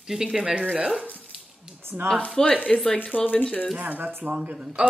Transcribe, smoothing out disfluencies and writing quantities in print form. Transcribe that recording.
Do you think they measure it out? It's not. A foot is like 12 inches. Yeah, that's longer than.